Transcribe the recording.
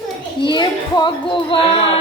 ইয়ে ভগবান।